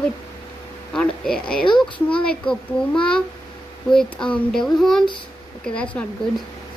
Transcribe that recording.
It looks more like a puma with devil horns. Okay, that's not good.